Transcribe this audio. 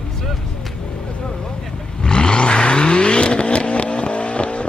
Service.